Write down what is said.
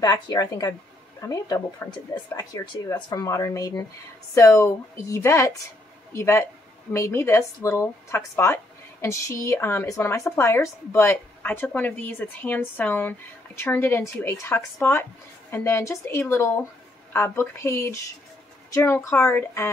Back here, I think I may have double printed this back here too. That's from Modern Maiden. So Yvette made me this little tuck spot, and she is one of my suppliers, but I took one of these. It's hand sewn. I turned it into a tuck spot, and then just a little book page, journal card,